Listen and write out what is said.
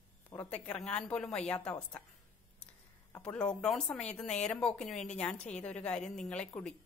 പുറത്തേക്ക് ഇറങ്ങാൻ പോലും വയ്യാത്ത അവസ്ഥ. അപ്പോൾ ലോക്ക്ഡൗൺ സമയത്ത് നേരം പോക്കിന് വേണ്ടി ഞാൻ ചെയ്ത ഒരു കാര്യം നിങ്ങളെ കൂടി.